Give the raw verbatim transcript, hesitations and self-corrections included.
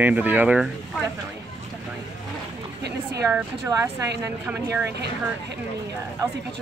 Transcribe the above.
Game to the other. Definitely, definitely. Getting to see our pitcher last night and then coming here and hitting her, hitting the uh, L C pitcher.